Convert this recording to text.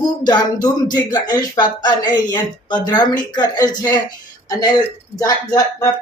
ખૂબ ધામધૂમથી ગણેશ બાપાને અહીંયા પધરામણી કરે છે અને જાત જાતના.